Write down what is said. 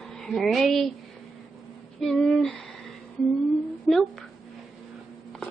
Alrighty. And nope.